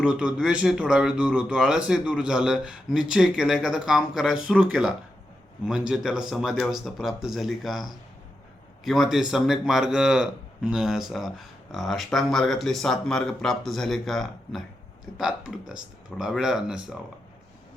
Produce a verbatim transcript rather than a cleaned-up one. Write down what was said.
होतो, द्वेषही थोडा वेळ दूर होतो, आळसही दूर झालं, निश्चय केला, एखादं काम करायला सुरू केला, म्हणजे त्याला समाधी अवस्था प्राप्त झाली का? किंवा ते सम्यक मार्ग, न, स- अष्टांग मार्गातले सात मार्ग प्राप्त झाले का? नाही. ते तात्पुरतं असतं, थोडा वेळ नसावा.